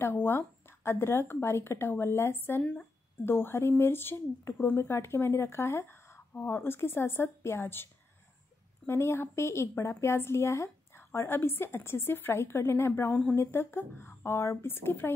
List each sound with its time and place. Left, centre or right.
0.0 s a woman's voice: left
13.1 s speech: left
13.4 s a woman's voice: left